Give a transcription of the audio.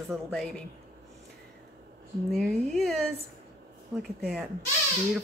Little baby. And there he is. Look at that. Beautiful.